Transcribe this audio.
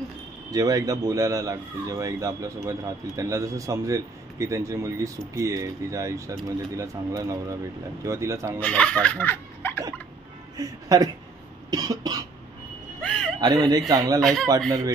जेव्हा एकदा बोलायला लागतील, जेव्हा एकदा आपल्यासोबत राहतील, त्यांना जसं समजेल की त्यांची मुलगी सुखी आहे तिच्या आयुष्यात, म्हणजे तिला चांगला नवरा भेटला किंवा तिला चांगला लाईफ पार्टनर, अरे अरे म्हणजे एक चांगला लाईफ पार्टनर.